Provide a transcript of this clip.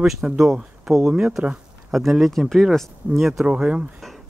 Обычно до полуметра однолетний прирост не трогаем.